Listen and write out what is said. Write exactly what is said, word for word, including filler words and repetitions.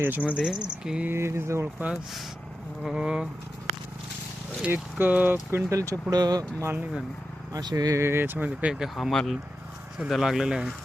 याच्यामध्ये की जवळपास एक क्विंटलच्या पुढं माल निघाल असे याच्यामध्ये काही काही हा माल सध्या लागलेला आहे.